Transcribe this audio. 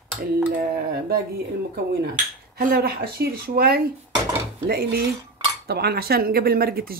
باقي المكونات. هلا راح اشيل شوي لإلي طبعا عشان قبل مرقة.